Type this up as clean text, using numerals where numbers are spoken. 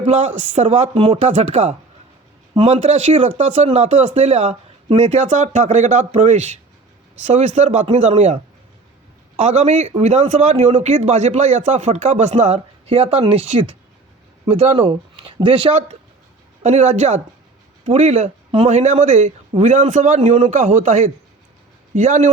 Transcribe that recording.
भाजपला सर्वात मोठा झटका. मंत्र्याशी रक्ताचं नातं असलेल्या नेत्याचा ठाकरे गटात प्रवेश. सविस्तर बातमी जाणूया. आगामी विधानसभा निवडणुकीत भाजपला याचा फटका बसणार हे आता निश्चित. मित्रांनो, देशात आणि राज्यात पुढील महिन्यामध्ये विधानसभा निवडणुका होत आहेत. या.